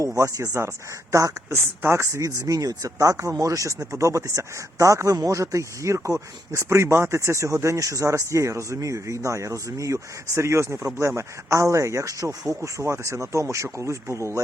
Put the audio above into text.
У вас є зараз. Так світ змінюється, так вам може щось не подобатися, так ви можете гірко сприймати це сьогодення, що зараз є. Я розумію, війна, я розумію серйозні проблеми. Але якщо фокусуватися на тому, що колись було